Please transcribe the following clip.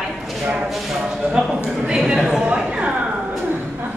Obrigada. Não tem vergonha?